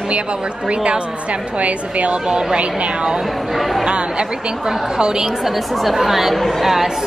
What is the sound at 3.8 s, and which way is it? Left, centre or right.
A woman's voice, right.